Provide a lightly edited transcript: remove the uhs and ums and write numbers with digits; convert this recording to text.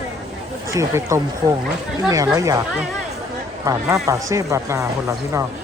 ซื้อไปต้มโคงนะที่แม่เราอยากเนาะ ปาดหน้าปาดเซ่บาดหน้าคนละพี่น้อง